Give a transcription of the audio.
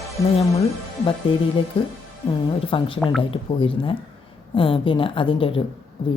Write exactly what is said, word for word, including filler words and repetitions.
ഇന്ന് നമ്മൾ ബത്തേരിയിലേക്ക് ഒരു ഫംഗ്ഷൻ ഉണ്ടായിട്ട് പോയിരുന്നത്. പിന്നെ അതിന്റെ ഒരു.